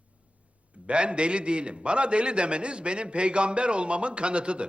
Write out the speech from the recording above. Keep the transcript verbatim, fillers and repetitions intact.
Ben deli değilim. Bana deli demeniz benim peygamber olmamın kanıtıdır.